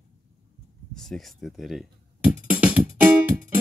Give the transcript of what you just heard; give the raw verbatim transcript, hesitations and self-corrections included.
sixty-three.